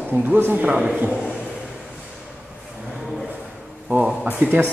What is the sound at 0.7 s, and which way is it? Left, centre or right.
Speech, right.